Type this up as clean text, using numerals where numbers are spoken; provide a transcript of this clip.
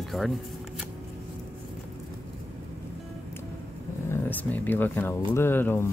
Card. This may be looking a little